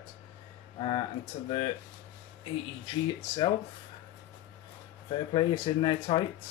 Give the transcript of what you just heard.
And to the AEG itself, fair play, it's in there tight.